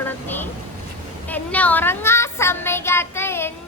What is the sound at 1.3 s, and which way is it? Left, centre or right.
Child singing, centre.